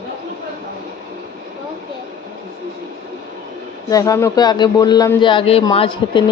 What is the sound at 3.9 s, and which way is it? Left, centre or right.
Speech, centre.